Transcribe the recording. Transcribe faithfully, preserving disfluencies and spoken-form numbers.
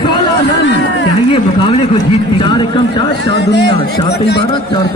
सोलह रन। क्या ये मुकाबले को जीत? चार एकम चार, चार दुनिया, चार तीन बारह, चार।